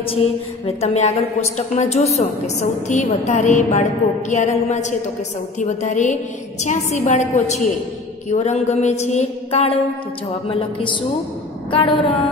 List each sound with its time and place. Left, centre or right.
0.0 s a woman's voice: left